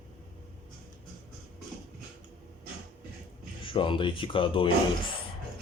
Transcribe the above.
Şu anda 2K'da oynuyoruz.